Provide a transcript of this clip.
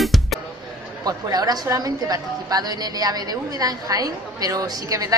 Pues por ahora solamente he participado en el EABE de Úbeda, en Jaén, pero sí que es verdad.